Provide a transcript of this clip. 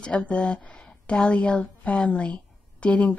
Of the Dalyell family, dating